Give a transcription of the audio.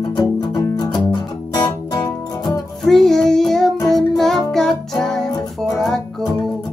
3 a.m. and I've got time before I go.